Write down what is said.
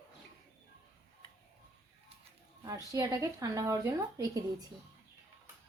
আর শিরাটাকে ঠান্ডা হওয়ার জন্য রেখে দিয়েছি।